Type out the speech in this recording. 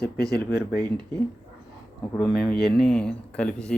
చెప్పేసి వెళ్ళిపోయారు బయటికి. ఇప్పుడు మేము ఇవన్నీ కలిపి.